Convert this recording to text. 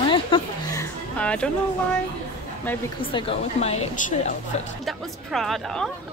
I don't know why. Maybe because they go with my chill outfit. That was Prada.